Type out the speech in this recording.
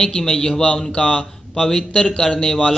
कि मैं यहोवा उनका पवित्र करने वाला।